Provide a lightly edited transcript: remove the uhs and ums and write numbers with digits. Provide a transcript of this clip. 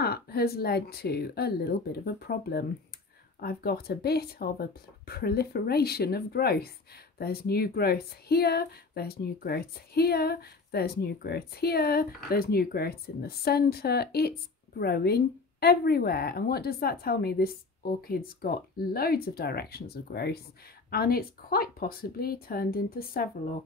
That has led to a little bit of a problem. I've got a bit of a proliferation of growth. There's new growth here, there's new growth here, there's new growth here, there's new growth in the centre. It's growing everywhere. And what does that tell me? This orchid's got loads of directions of growth, and it's quite possibly turned into several.